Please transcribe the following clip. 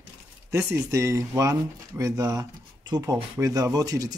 This is the one with the 2-pole with the voltage.